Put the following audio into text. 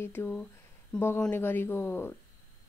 त्यो बगाउने गरेको।